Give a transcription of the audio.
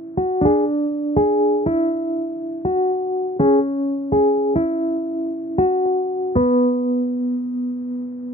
(no speech)